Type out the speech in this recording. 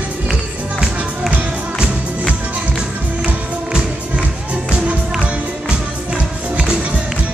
Pieces of my broken heart. And I spent so many nights just I'm sorry for myself. I used to.